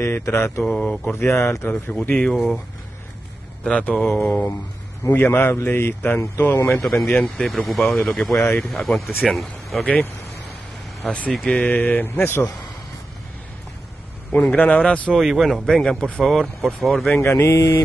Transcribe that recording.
Trato cordial, trato ejecutivo, trato muy amable y están en todo momento pendiente, preocupados de lo que pueda ir aconteciendo, ¿ok? Así que eso, un gran abrazo y bueno, vengan por favor, por favor vengan y